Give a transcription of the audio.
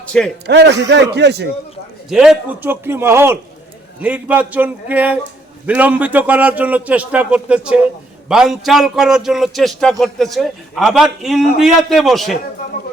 যে কুচক্রী মহল নির্বাচনকে বিলম্বিত করার জন্য চেষ্টা করতেছে, বানচাল করার জন্য চেষ্টা করতেছে, আবার ইন্ডিয়াতে বসে।